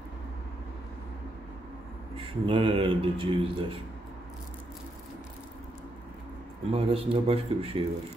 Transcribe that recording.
Şunlar herhalde cevizler. Ama arasında başka bir şey var.